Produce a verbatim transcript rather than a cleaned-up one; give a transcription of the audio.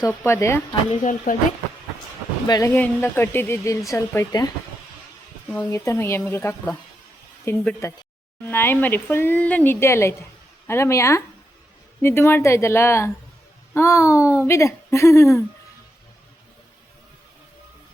ಸೊಪ್ಪದೆ ಅಲ್ಲಿ ಸ್ವಲ್ಪ ಅದೇ ಬೆಳಗ್ಗೆಯಿಂದ ಕಟ್ಟಿದ್ದಿದ್ದು ಇಲ್ಲಿ ಸ್ವಲ್ಪ ಐತೆ. ಇವಾಗ ಎತ್ತನ ಎಮ್ಮೆಗಳಿಗೆ ಹಾಕ್ಬಿಡ, ತಿಂದ್ಬಿಡ್ತೈತೆ. ನಾಯಿ ಮರಿ ಫುಲ್ ನಿದ್ದೆ ಎಲ್ಲ ಐತೆ ಅಲ್ಲ ಮಯ್ಯ? ನಿದ್ದೆ ಮಾಡ್ತಾ ಇದ್ದಲ್ಲ. ಹಾಂ ಬಿದ.